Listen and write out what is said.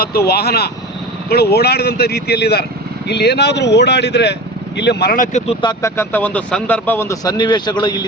ಮತ್ತು ವಾಹನಗಳು ಓಡಾಡದಂಥ ರೀತಿಯಲ್ಲಿದ್ದಾರೆ. ಇಲ್ಲಿ ಏನಾದರೂ ಓಡಾಡಿದರೆ ಇಲ್ಲಿ ಮರಣಕ್ಕೆ ತುತ್ತಾಗ್ತಕ್ಕಂಥ ಒಂದು ಸಂದರ್ಭ, ಒಂದು ಸನ್ನಿವೇಶಗಳು ಇಲ್ಲಿ.